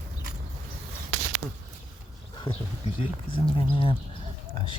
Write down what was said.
Güzel kızım benim.